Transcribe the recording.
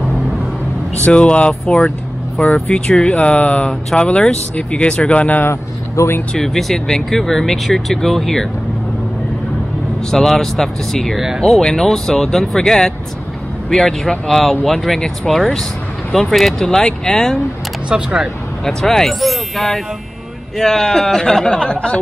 So for future travelers, if you guys are going to visit Vancouver, make sure to go here. There's a lot of stuff to see here. Yeah. Oh, and also don't forget, we are the Wandering Explorers. Don't forget to like and subscribe. That's right. Guys. Yeah. There you go. So.